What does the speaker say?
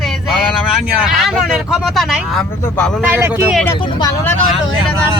আননের ক্ষমতা নাই। আমরা তো ভালো লাগার কথা তাইলে কি এটা কোনো ভালো লাগা হলো? এটা?